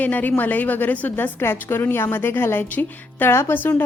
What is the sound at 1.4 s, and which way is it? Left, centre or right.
Speech, left.